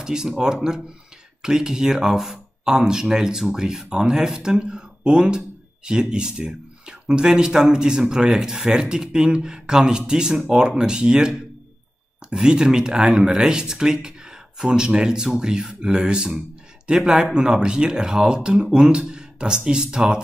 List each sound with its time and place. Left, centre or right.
0.0 s speech: centre